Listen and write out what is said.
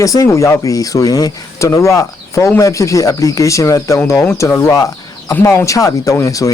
အဆင့်ကိုရောက်ပြီဆိုရင်ကျွန်တော်တို့ကဖုန်းပဲဖြစ်ဖြစ် application ပဲသုံးသုံးကျွန်တော်တို့ကအမှောင်ချပြီးသုံးရင်ဆို။